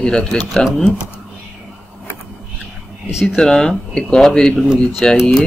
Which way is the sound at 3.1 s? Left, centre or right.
Centre.